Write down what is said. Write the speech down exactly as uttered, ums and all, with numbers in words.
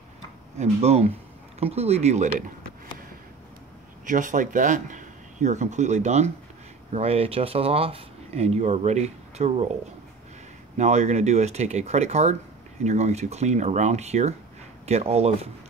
And boom, completely delidded. Just like that, you're completely done. Your I H S is off and you are ready to roll. Now all you're gonna do is take a credit card and you're going to clean around here, get all of